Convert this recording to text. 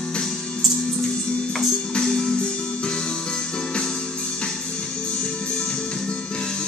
(no speech)